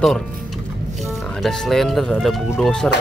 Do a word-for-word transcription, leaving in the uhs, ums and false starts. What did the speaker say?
Ada slender, ada bulldozer.